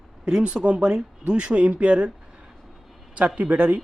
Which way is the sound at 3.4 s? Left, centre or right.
Right.